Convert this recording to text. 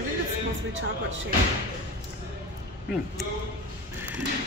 I think it's supposed to be chocolate shake.